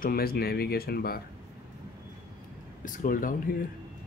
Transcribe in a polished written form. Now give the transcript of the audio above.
Customize navigation bar. Scroll down here.